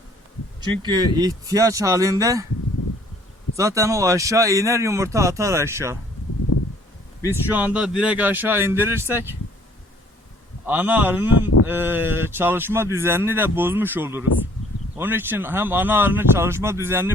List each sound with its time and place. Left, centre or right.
0.8 s speech: centre
3.6 s speech: centre
6.5 s a sound: left
7.3 s speech: centre
10.7 s speech: centre